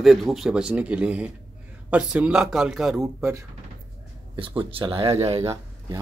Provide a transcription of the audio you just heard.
धूप से बचने के लिए हैं और शिमला कालका रूट पर इसको चलाया जाएगा।